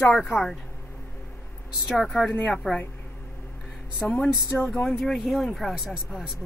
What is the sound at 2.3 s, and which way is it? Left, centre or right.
Speech, left.